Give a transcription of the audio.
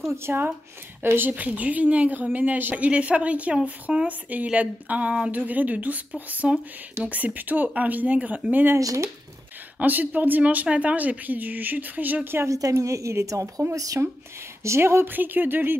Coca. J'ai pris du vinaigre ménager. Il est fabriqué en France et il a un degré de 12%. Donc c'est plutôt un vinaigre ménager. Ensuite, pour dimanche matin, j'ai pris du jus de fruits Joker vitaminé. Il était en promotion. J'ai repris que 2 litres.